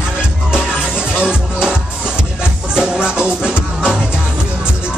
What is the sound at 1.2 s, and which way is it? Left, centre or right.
Music, centre.